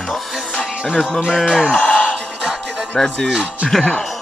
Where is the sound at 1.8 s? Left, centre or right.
Left.